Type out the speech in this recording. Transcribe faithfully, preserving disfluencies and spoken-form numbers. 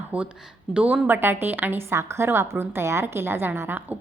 आहोत दोन बटाटे आणि साखर वापरून तयार केला जाणारा.